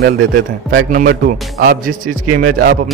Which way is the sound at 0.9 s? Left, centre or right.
Right.